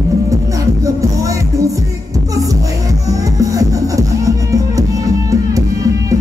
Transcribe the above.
หนักเกือบร้อยดูสิก็สวยนะ